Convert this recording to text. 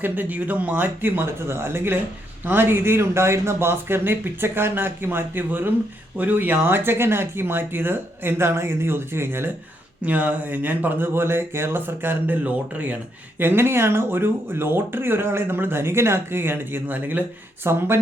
ജീവിതം മാറ്റിമറിച്ചത്, അല്ലെങ്കിൽ ആ രീതിയിലുണ്ടായിരുന്ന ഭാസ്കരനെ പിച്ചക്കാരനാക്കി മാറ്റി വെറും ഒരു യാചകനാക്കി മാറ്റിയത് എന്താണ് എന്ന് ചോദിച്ചു കഴിഞ്ഞാൽ, ഞാൻ പറഞ്ഞതുപോലെ കേരള സർക്കാരിന്റെ ലോട്ടറിയാണ്. എങ്ങനെയാണ് ഒരു ലോട്ടറി ഒരാളെ നമ്മൾ ധനികനാക്കുകയാണ് ചെയ്യുന്നത്, അല്ലെങ്കിൽ സമ്പന്ന